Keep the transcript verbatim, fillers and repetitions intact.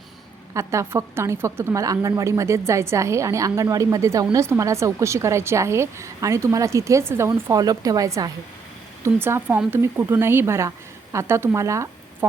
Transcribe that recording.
आता फक्त आणि फक्त तुम्हाला अंगणवाडीमध्येच जायचं आहे आणि अंगणवाडीमध्ये जाऊनच तुम्हाला चौकशी करायची आहे आणि तुम्हाला तिथेच जाऊन फॉलोअप ठेवायचा आहे. तुमचा फॉर्म तुम्ही कुठूनही भरा. आता तुम्हाला.